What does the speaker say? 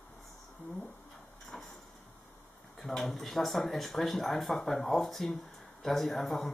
So. Genau, und ich lasse dann entsprechend einfach beim Aufziehen, lasse ich einfach ein